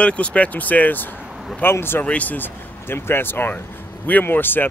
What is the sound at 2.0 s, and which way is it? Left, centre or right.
Speech, left.